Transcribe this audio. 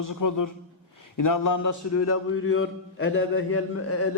Bozuk olur. Yine Allah'ın Resulü öyle buyuruyor. Ele ve.